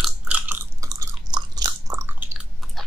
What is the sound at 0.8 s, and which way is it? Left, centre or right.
Chewing, right.